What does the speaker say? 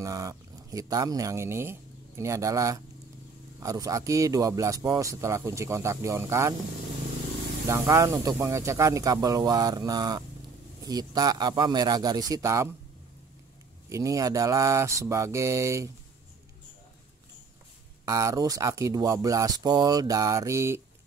Hitam yang ini adalah arus aki 12 volt setelah kunci kontak di-on-kan. Sedangkan untuk pengecekan di kabel warna hitam merah garis hitam, ini adalah sebagai arus aki 12 volt dari